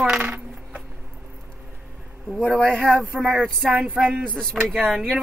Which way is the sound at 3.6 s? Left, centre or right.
Right.